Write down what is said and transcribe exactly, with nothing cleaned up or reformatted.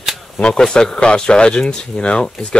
Local cyclocross legend, you know, he's got.